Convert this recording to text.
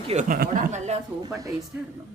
ഓടാ നല്ല super taste ആയിരുന്നു.